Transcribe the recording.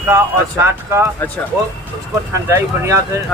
का और 60 का। अच्छा। वो उसको ठंडाई बढ़िया से।